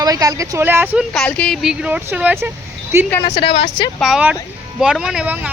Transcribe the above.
সবাই কালকে চলে আসুন, কালকে এই big road show রয়েছে, তিনখানা সেটা আসছে, পাওয়ার বর্মন এবং।